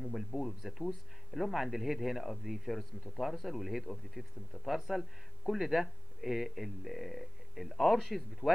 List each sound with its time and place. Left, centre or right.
0.0 s speech: centre
0.6 s speech: centre